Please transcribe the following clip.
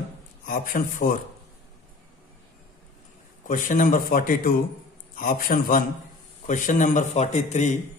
Option 4. Question number 42, option 1. Question number 43.